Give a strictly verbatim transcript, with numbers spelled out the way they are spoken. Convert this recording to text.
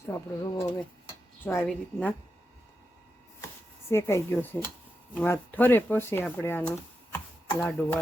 તો આપણો રવો હવે જો આવી રીતના શેકાઈ ગયો છે. આ ઠરે પછી આપણે આનો લાડુ.